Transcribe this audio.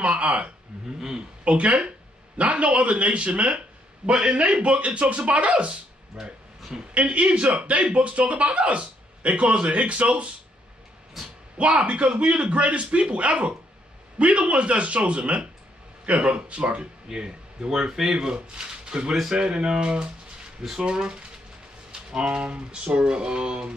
My eye. Okay? Not no other nation, man. But in their book, it talks about us. Right. In Egypt, their books talk about us. They call us the Hyksos. Why? Because we are the greatest people ever. We the ones that's chosen, man. Okay, brother. Slack it. Yeah. The word favor, because what it said in the Surah, Surah.